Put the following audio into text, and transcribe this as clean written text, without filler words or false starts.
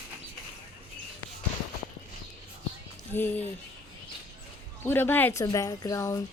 हे पुरं बाहेरचं बॅकग्राऊंड.